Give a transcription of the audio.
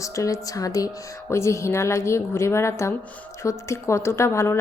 হোস্টেলের ছাদে ওই যে হেনা লাগিয়ে ঘুরে বেড়াতাম, সত্যি কতটা ভালো।